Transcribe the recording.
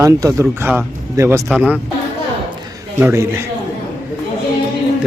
ಶಾಂತದುರ್ಗ ದೇವಸ್ಥಾನ ನೋಡಿ ಇಲ್ಲಿ.